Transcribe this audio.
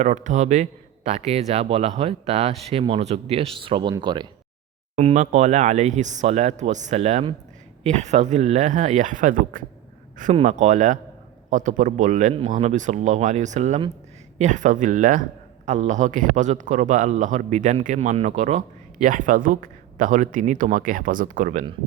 অর্থ হবে তাকে যা বলা হয় তা সে মনোযোগ দিয়ে শ্রবণ করে। সুম্মা ক্বালা আলাইহি সালাতু ওয়াসসালাম ইহফাযিল্লাহ ইয়াহফাযুক। সুম্মা ক্বালা, অতঃপর বললেন মহানবী সাল্লাল্লাহু আলাইহি ওয়াসাল্লাম, ইহফাযিল্লাহ, আল্লাহকে হেফাজত করো বা আল্লাহর বিধানকে মান্য করো, ইয়াহফাযুক, তাহলে তিনি তোমাকে হেফাজত করবেন।